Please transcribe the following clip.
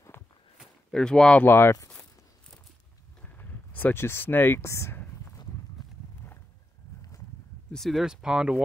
There's wildlife, such as snakes. You see, there's a pond of